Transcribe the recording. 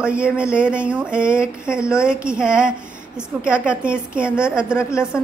और ये मैं ले रही हूँ एक लोहे की है, इसको क्या कहते हैं, इसके अंदर अदरक लहसुन।